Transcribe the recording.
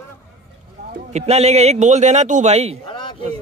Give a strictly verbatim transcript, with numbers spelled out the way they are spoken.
कितना लेगा एक बोल देना तू भाई।